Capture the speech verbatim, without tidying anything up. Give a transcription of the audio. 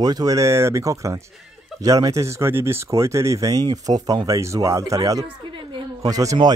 Ele é bem crocante. Geralmente essas coisas de biscoito, ele vem fofão, velho, zoado, tá ligado? Como se fosse mole.